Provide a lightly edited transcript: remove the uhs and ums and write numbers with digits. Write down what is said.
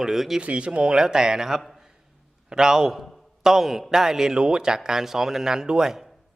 หรือ 24 ชั่วโมงแล้วแต่นะครับ เราต้องได้เรียนรู้จากการซ้อมนั้นๆด้วย